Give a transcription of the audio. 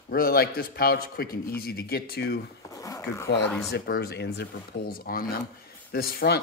Really like this pouch, quick and easy to get to. Good quality zippers and zipper pulls on them. This front